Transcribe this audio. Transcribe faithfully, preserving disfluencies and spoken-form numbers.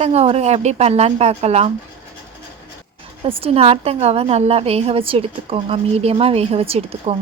நார்த்தங்காய் ஊறுகாய் எப்படி பண்ணலான்னு பார்க்கலாம். ஃபஸ்ட்டு நார்த்தங்காவை நல்லா வேக வச்சு எடுத்துக்கோங்க. மீடியமாக வேக வச்சு எடுத்துக்கோங்க.